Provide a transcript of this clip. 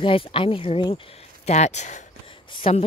Guys, I'm hearing that somebody.